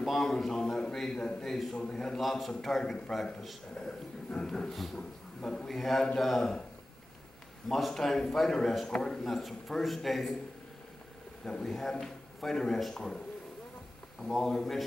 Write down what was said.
Bombers on that raid that day, so they had lots of target practice. But we had Mustang fighter escort, and that's the first day that we had fighter escort of all our missions.